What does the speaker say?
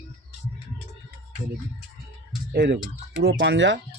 এই দেখুন পুরো পাঞ্জা।